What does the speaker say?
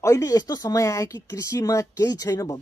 अहिले यस्तो समय आयो कि कृषिमा केही छैन।